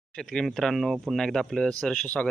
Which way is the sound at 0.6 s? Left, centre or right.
Centre.